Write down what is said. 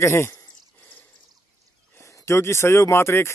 कहें, क्योंकि सहयोग मात्र एक।